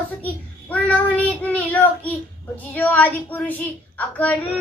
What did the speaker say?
सुखी पूर्ण होनी लोकी होची जो आदि पुरुषी अखंड.